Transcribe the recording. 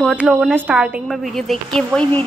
बहुत लोगों ने स्टार्टिंग में वीडियो देख के वही वीडियो।